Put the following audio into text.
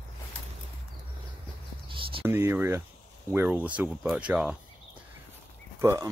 Just in the area where all the silver birch are. But